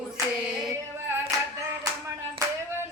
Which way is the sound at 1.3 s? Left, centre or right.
Right.